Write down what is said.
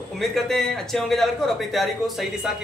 उम्मीद करते हैं अच्छे होंगे जाकर के और अपनी तैयारी को सही दिशा की।